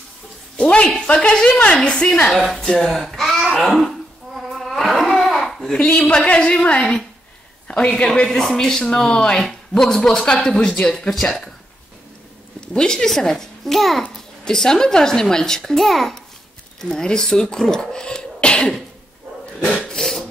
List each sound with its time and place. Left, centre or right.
0.6 s a woman's voice: centre
2.3 s speech: centre
4.6 s a sound: centre
5.8 s speech: left
6.0 s a woman's voice: left
7.6 s a sound: left
7.9 s speech: centre
10.9 s speech: centre
12.5 s a child's voice: centre
16.9 s speech: centre
19.9 s filing: centre